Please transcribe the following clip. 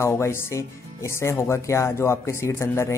होगा इससे होगा क्या, जो आपके सीड्स अंदर।